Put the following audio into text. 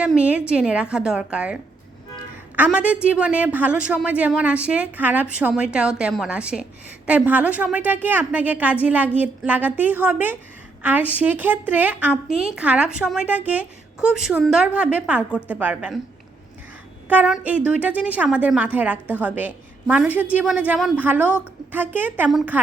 মেয়ের জেনে রাখা দরকার। আমাদের জীবনে ভালো সময় যেমন আসে, খারাপ সময়টাও তেমন আসে। তাই ভালো সময়টাকে আপনাকে কাজে লাগাতেই হবে, আর সেক্ষেত্রে আপনি খারাপ সময়টাকে খুব সুন্দরভাবে পার করতে পারবেন। কারণ এই দুইটা জিনিস আমাদের মাথায় রাখতে হবে। মানুষের জীবনে যেমন ভালো থাকে তেমন খারাপ।